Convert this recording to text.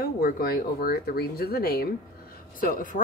We're going over the readings of the name. So if we're